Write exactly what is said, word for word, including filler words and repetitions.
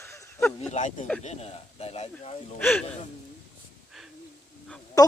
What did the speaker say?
เออมีหลายตื่นด้วยน่ะได้หลายกิโลเลย ตก